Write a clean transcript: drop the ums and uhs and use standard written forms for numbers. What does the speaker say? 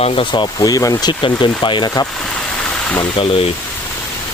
างกระสอบปุ๋ยมันชิดกันเกินไปนะครับ มันก็เลย